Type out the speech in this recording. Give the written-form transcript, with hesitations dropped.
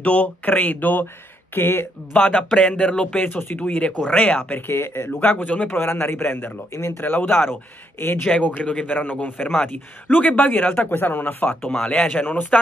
Credo che vada a prenderlo per sostituire Correa, perché Lukaku secondo me proveranno a riprenderlo, e mentre Lautaro e Dzeko credo che verranno confermati. Lukebakio in realtà quest'anno non ha fatto male, cioè nonostante